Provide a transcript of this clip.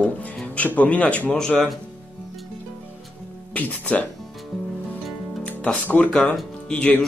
Przypominać może pizzę. Ta skórka idzie już.